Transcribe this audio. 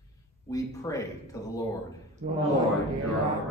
We pray to the Lord. Lord, hear our